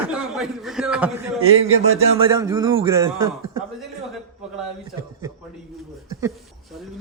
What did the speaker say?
એમ કે બચાવ બચાવ જૂનું ઉઘરે. આપણે કેટલી વખત પકડાય, વિચારો, પડી ગયું શરીર.